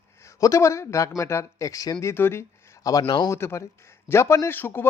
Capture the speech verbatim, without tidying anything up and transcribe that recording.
হতে পারে dark matter এক্সিয়ন দিয়ে তৈরি, আবার নাও হতে পারে। জাপানের সুকুবা।